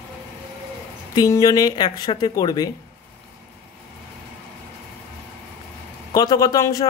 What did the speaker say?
তিনজনে একসাথে করবে, কত কত অংশ?